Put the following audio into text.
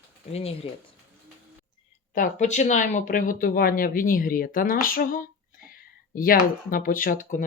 Вінігрет. Так, починаємо приготування вінігрета нашого. Я на початку.